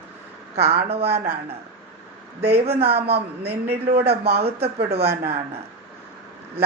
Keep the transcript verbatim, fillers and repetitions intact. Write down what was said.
കാണുവാനാണ്. ദൈവനാമം നിന്നിലൂടെ മഹത്വപ്പെടുവാനാണ്.